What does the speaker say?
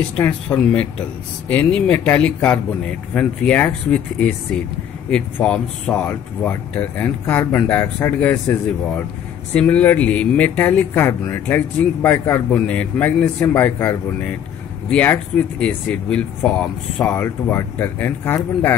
Stands for metals. Any metallic carbonate when reacts with acid, it forms salt, water and carbon dioxide gases evolved. Similarly, metallic carbonate like zinc bicarbonate, magnesium bicarbonate reacts with acid will form salt, water and carbon dioxide.